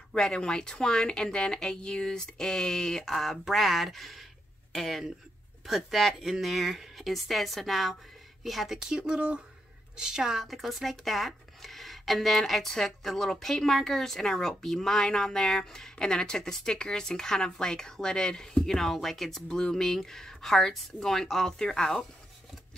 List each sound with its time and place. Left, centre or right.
0.1 s speech: left
3.2 s speech: centre
8.8 s a woman's voice: right
10.3 s speech: centre